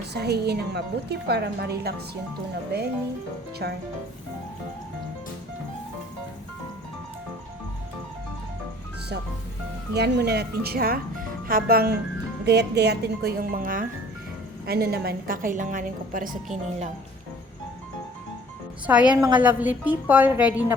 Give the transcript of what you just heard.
Sahiin ng mabuti para ma-relax yung tuna belly. Char. So, yan muna natin siya habang gayat-gayatin ko yung mga ano naman kakailanganin ko para sa kinilaw. So, ayan mga lovely people, ready na.